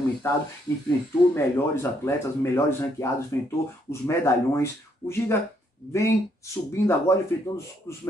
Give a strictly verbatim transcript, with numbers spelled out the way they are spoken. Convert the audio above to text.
Alimentado, enfrentou melhores atletas, melhores ranqueados, enfrentou os medalhões. O Giga vem subindo agora, enfrentando os, os